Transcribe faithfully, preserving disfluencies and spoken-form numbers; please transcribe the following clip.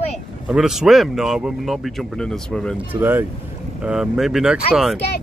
I'm gonna swim. No, I will not be jumping in and swimming today. Uh, maybe next time.